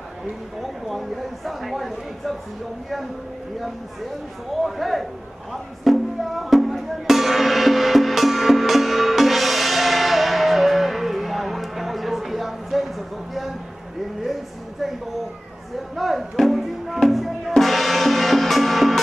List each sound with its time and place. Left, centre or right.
0.6 s speech: centre
4.6 s speech: centre
5.5 s music: centre
14.2 s speech: centre
16.0 s music: centre